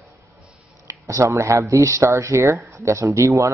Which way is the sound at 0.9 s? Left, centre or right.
Right.